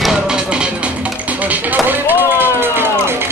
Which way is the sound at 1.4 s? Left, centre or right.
Right.